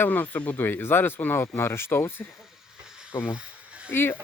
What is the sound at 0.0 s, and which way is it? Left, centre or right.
Speech, left.